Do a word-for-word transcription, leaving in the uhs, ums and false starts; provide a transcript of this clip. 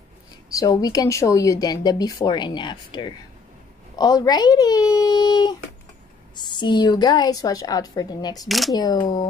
So we can show you then the before and after. Alrighty! See you guys. Watch out for the next video.